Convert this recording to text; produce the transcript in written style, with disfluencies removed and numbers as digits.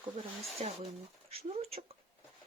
Беремо, стягуємо шнурочок.